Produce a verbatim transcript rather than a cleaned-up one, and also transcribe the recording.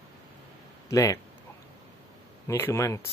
แรก นี่คือม่าน